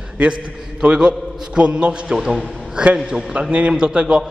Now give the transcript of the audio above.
Jest tą jego skłonnością, tą chęcią, pragnieniem do tego,